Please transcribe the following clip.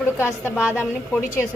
ఇప్పుడు కాస్త బాదాంని పొడి చేసి.